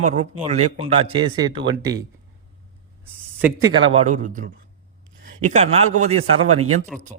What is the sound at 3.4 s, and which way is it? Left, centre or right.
A man's voice, centre.